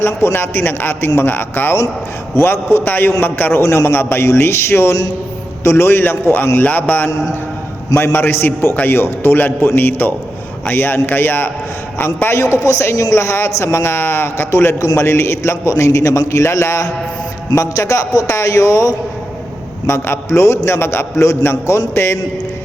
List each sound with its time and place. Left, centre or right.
0.0 s a man's voice: left
3.6 s a man's voice: left
12.0 s a man's voice: left
12.6 s a man's voice: left
19.9 s a man's voice: left